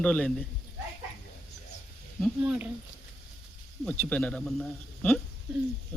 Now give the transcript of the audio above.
రోజులైంది? 3 రోజులు. వచ్చిపోయినారా మొన్న?